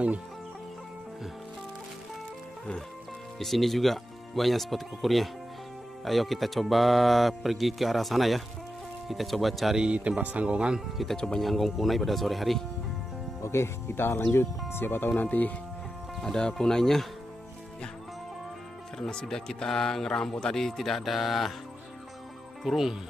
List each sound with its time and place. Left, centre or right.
3.3 s speech: centre
9.8 s speech: right
11.1 s speech: centre
11.4 s speech: centre
13.4 s speech: left
16.2 s speech: centre
18.9 s speech: centre
22.6 s speech: centre